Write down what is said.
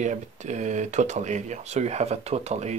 Total area. So you have a total area.